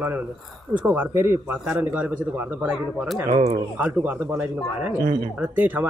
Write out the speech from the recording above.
हुन्छ। उसको घर फेरि भत्काएर गरेपछि त घर त बनाइदिनु पऱ्यो नि, फाल्टु घर त बनाइदिनु भएन नि। र त्यही ठाउँमा।